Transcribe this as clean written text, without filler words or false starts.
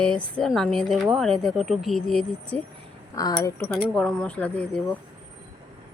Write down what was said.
এসছে, নামিয়ে দেবো। আর এ দেখো একটু ঘি দিয়ে দিচ্ছি, আর একটুখানি গরম মশলা দিয়ে দেবো।